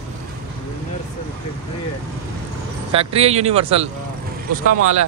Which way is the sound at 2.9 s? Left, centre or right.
Centre.